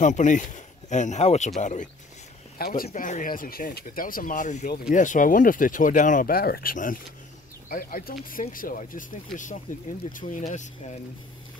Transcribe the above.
Company and Howitzer Battery. Howitzer Battery hasn't changed, but that was a modern building. Yeah, so I wonder if they tore down our barracks, man. I don't think so. I just think there's something in between us and...